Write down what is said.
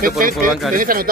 Por bancar.